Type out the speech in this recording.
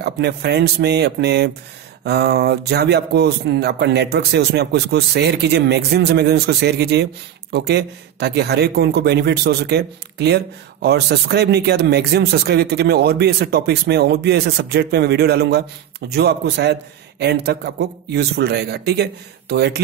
अपने फ्रेंड्स में, अपने जहाँ भी आपको आपका नेटवर्क है उसमें आपको इसको शेयर कीजिए, मैक्सिमम से मैक्सिमम इसको शेयर कीजिए, ओके, ताकि हर एक को उनको बेनिफिट्स हो सके। क्लियर। और सब्सक्राइब नहीं किया तो मैक्सिमम सब्सक्राइब, क्योंकि मैं और भी ऐसे टॉपिक्स में और भी ऐसे सब्जेक्ट में मैं वीडियो डालूंगा जो आपको शायद एंड तक आपको यूजफुल रहेगा, ठीक है। तो एटलीस्ट।